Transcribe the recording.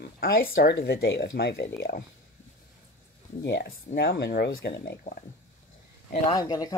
I started the day with my video. Yes, now Monroe's going to make one. And I'm going to come.